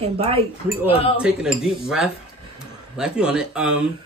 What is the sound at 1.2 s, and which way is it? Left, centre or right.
Speech, centre.